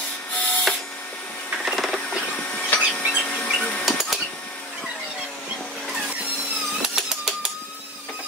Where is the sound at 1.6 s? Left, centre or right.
Centre.